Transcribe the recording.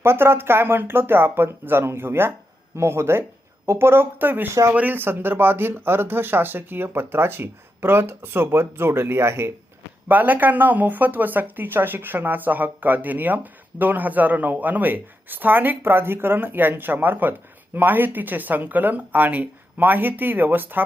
पत्रात काय म्हटलं ते आपण जाणून घेऊया. महोदय, उपरोक्त विषयावरील संदर्भाधीन अर्धशासकीय पत्राची प्रत सोबत जोडली आहे. बालकांना मोफत व सक्तीच्या शिक्षणाचा हक्क अधिनियम 2009 अन्वये स्थानिक प्राधिकरण यांच्यामार्फत माहितीचे संकलन आणि माहिती व्यवस्थापन.